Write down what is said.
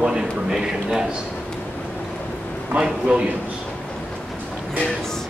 One Information Desk. Mike Williams. Yes.